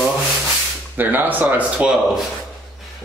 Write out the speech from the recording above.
They're not size 12.